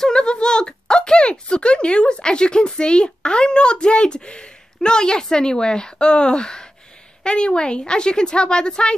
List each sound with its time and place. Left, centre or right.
0.0 s a woman's voice: left